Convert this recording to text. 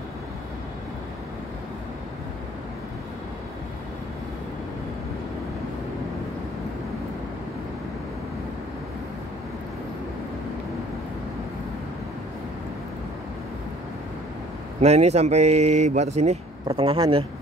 Nah, ini sampai batas ini pertengahan ya.